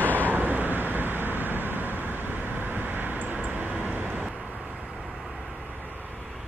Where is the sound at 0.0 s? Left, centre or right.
Left.